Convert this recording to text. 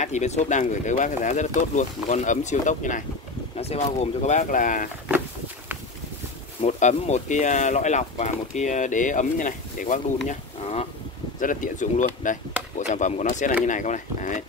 Thì bên shop đang gửi tới các bác cái giá rất là tốt luôn. Một con ấm siêu tốc như này, nó sẽ bao gồm cho các bác là một ấm, một cái lõi lọc và một cái đế ấm như này để các bác đun nhá. Đó, rất là tiện dụng luôn. Đây, bộ sản phẩm của nó sẽ là như này các bác này. Đấy.